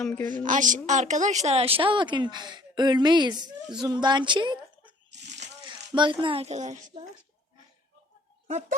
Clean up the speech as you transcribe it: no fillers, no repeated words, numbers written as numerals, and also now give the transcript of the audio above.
Görünüyor. Arkadaşlar aşağı bakın. Ölmeyiz. Zoom'dan çek. Bakın arkadaşlar. Hatta.